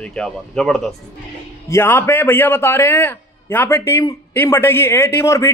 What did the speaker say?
क्या बात है, जबरदस्त। यहाँ पे भैया बता रहे हैं, यहाँ पे टीम बटेगी, ए टीम और बी।